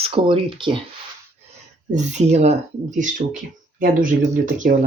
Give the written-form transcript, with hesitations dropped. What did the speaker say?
Сковорідки з'їла дві штуки. Я дуже люблю такі.